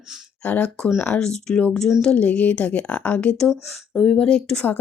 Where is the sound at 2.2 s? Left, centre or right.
Left.